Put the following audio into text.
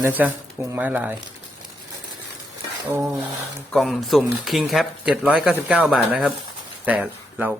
นะจ๊ะกุ้งไม้ลาย โอ้ กล่องสุ่ม King Cap 799 บาทนะครับ แต่เรา